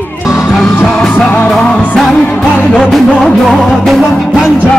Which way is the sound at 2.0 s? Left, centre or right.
Centre.